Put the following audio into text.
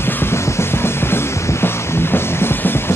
(no speech)